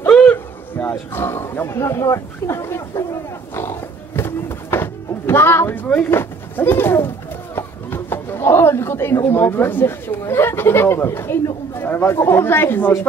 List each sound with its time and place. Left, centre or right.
0.1 s speech: left
4.2 s music: left
5.9 s speech: left